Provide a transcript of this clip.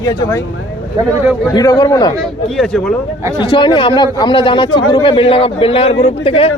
কি আছে ভাই? ভিডিও করবো না। কি আছে বলো? কিছু হয়নি, আমরা জানাচ্ছি গ্রুপে, বেলডাঙ্গার গ্রুপ থেকে।